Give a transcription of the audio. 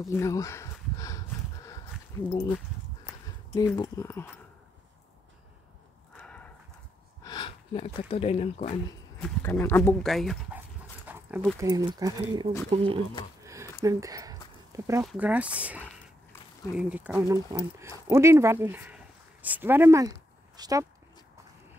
Tugnaw. Bunga. Nay bunga. Oh. Na kato day nang kuan. Kanang abog kayo. Abog kayo nga kahoy og bunga. Nag taprok grass. Ayun gikaon ng kuan. Udin warten. Warte mal. Stopp.